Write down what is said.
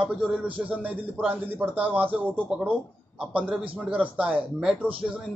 पे जो railway station नई दिल्ली पुरानी दिल्ली पड़ता है, वहाँ से ऑटो पकड़ो, अब 15-20 मिनट का रास्ता है। Metro station.